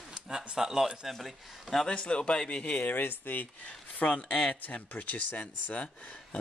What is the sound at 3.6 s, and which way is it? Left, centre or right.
Speech, left.